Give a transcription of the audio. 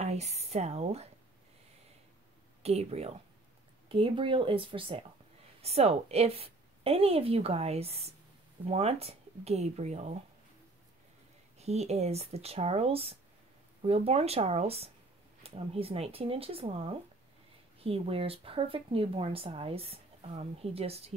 I sell Gabriel. Gabriel is for sale. So if any of you guys want Gabriel, he is the Charles, Realborn Charles. He's 19 inches long. He wears perfect newborn size. He